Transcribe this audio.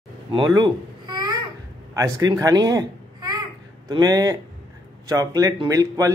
मोलू, हाँ। आइसक्रीम खानी है? हाँ। तुम्हें चॉकलेट मिल्क वाली।